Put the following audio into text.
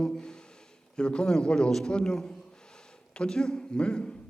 І виконуємо волю Господню, тоді ми